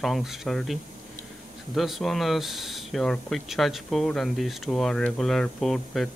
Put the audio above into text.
Strong, sturdy. So this one is your quick charge port, and these two are regular port with